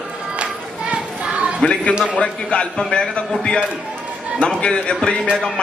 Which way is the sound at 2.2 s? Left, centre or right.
Left.